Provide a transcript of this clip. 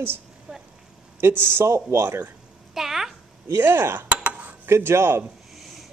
What? It's salt water. That? Yeah. Good job.